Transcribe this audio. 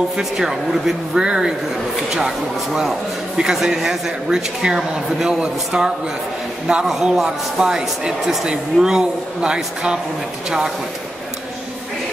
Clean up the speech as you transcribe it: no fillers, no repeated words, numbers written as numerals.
Fitzgerald would have been very good with the chocolate as well, because it has that rich caramel and vanilla to start with, not a whole lot of spice. It's just a real nice complement to chocolate.